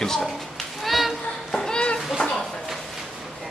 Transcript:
Can stay.